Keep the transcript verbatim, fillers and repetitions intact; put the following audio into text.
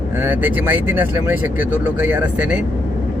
अ, त्याची माहिती नसल्यामुळे शक्यतो लोक या रस्त्याने.